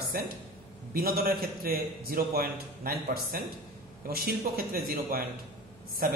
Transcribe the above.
বিনোদনের ক্ষেত্রে 0.9% এবং শিল্প ক্ষেত্রে 0.7।